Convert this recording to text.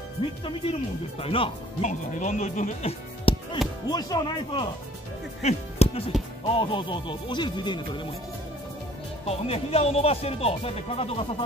めっちゃ見てるもん絶対な。どんどんいっとんで。おっしゃ、ナイス。よし、ああ、そうそうそう、お尻ついてんねん、それでも。そうね、膝を伸ばしてると、そうやってかかとが刺さる。